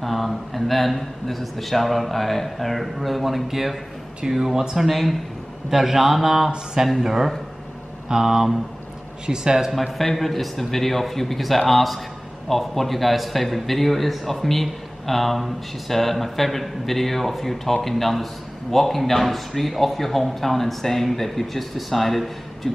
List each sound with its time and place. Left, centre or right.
0.0 s a man's voice: centre
4.8 s a man's voice: centre
5.7 s a man's voice: centre
9.2 s speech: right
9.9 s a man's voice: centre